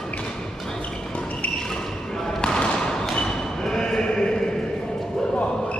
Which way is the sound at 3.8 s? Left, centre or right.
Centre.